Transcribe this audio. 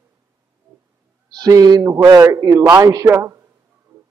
Scene where Elisha